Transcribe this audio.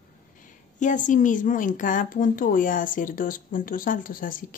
Y asimismo en cada punto voy a hacer dos puntos altos, así que